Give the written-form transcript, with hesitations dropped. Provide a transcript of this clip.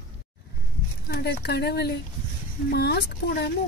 அட கடவுளே, மாஸ்க் போடாம.